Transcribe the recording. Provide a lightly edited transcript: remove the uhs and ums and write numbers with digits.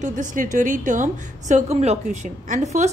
To this literary term circumlocution. And the first